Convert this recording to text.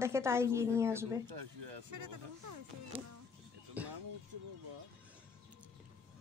দেখে তাই গিয়ে নিয়ে আসবে। নাম হচ্ছে বাবা।